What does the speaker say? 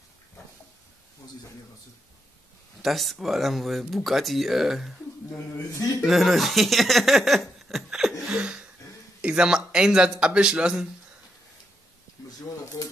Das war dann wohl Bugatti, 007. Ich sag mal, Einsatz abgeschlossen. Mission erfolgreich.